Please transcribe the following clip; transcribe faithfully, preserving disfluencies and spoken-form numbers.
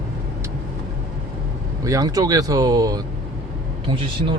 뭐 양쪽에서 동시 신호를.